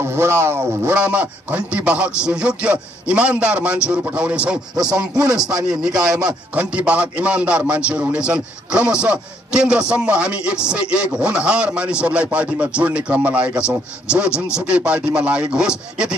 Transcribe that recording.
वडा वडामा घन्टी वाहक सुयोग्य इमान्दार मान्छेहरू पठाउनेछौँ र सम्पूर्ण स्थानीय निकायमा घन्टी वाहक इमान्दार मान्छेहरू हुनेछन्। क्रमशः केन्द्रसम्म हामी 101 होनहार मानिसहरूलाई पार्टीमा जोड्ने क्रममा लागेका छौँ। जो जुनसुकै पार्टीमा लागेको होस्, यति।